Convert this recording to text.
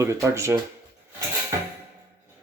Zrobię tak, że